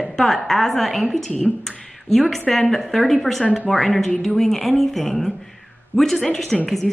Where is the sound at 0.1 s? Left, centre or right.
Centre.